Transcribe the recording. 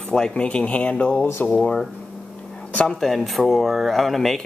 like making handles or something for, I want to make